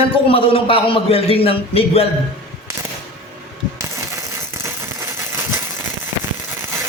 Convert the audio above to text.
Ko kung marunong pa akong mag-welding ng MIG weld.